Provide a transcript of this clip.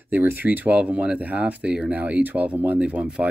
They were 3-12-1 at the half. They are now 8-12-1. They've won 5